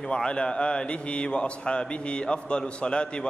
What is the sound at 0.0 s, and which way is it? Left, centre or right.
A man's voice, centre.